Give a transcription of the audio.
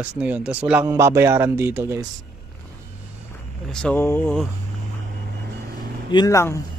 Na yun. Tapos wala kang babayaran dito, guys. So yun lang.